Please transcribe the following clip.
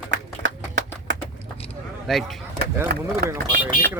Right. ముందుకు.